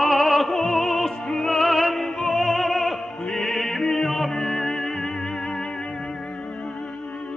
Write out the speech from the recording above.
Splendor di mia vita.